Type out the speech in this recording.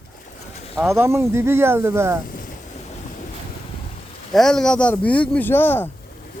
Adamın dibi geldi be. El kadar büyükmüş ha.